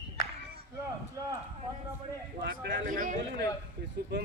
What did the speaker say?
હું આંકડાને નામ બોલું ને તો શુભમ.